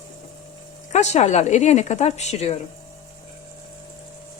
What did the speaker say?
Kaşarlar eriyene kadar pişiriyorum.